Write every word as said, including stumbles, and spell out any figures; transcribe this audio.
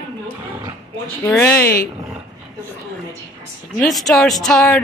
Great. Miss Star's tired.